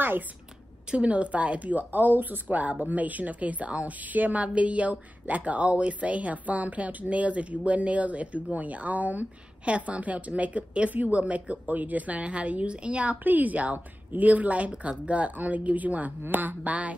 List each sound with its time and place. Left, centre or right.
0.9 s speech: right